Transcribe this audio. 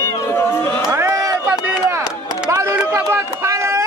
Aê, família! Barulho pra batalha!